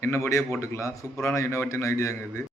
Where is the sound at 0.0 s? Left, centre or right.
Left.